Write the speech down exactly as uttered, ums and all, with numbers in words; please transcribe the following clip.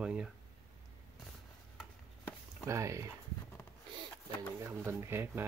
Bạn nha. Đây, đây những cái thông tin khác đây.